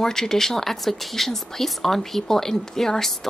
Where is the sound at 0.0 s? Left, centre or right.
Centre.